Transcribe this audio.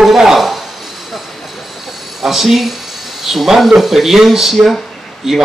Lograba. Así, sumando experiencia y